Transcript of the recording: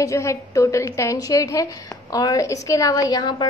जो है total 10 shade है। और इसके अलावा यहाँ पर।